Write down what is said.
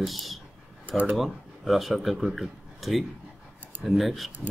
This third one, raster calculator 3. And next.